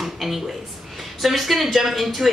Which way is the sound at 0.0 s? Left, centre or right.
Centre.